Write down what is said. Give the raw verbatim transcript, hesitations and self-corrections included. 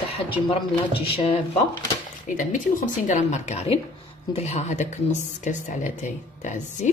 تاعها تجي مرمله، تجي شابه. إذا مئتين وخمسين غرام مارغرين، ندير لها هذاك النص كاس تاع لاتاي تاع الزيت.